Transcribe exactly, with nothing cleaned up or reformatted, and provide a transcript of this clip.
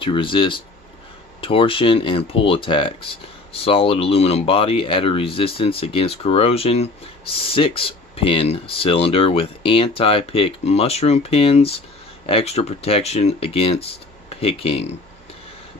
To resist torsion and pull attacks. Solid aluminum body, added resistance against corrosion. Six pin cylinder with anti-pick mushroom pins, extra protection against picking.